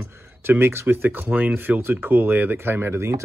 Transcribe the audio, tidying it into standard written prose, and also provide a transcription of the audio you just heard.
to mix with the clean filtered cool air that came out of the